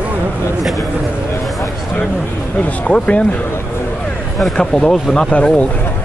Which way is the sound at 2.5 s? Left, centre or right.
Centre.